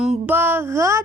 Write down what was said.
Багато.